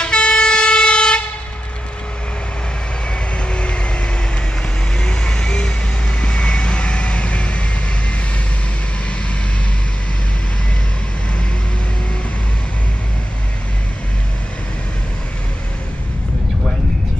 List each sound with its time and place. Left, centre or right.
0.0 s vehicle: left
3.4 s vehicle: left